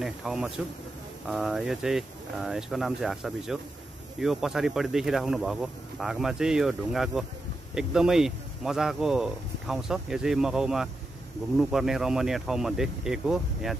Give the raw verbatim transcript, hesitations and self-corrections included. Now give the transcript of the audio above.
ठाउँमा छु। यो चाहिँ यसको नाम चाहिँ हाक्सा बिच हो। यो पछाडिपट्टि देखिराख्नु भएको भागमा चाहिँ यो ढुङ्गाको एकदमै मजाको ठाउँ छ। यो चाहिँ मकाउमा घुम्नुपर्ने रमणीय ठाउँमध्ये एक हो। यहाँ।